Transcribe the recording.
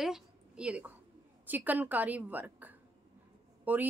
ये देखो चिकनकारी वर्क और।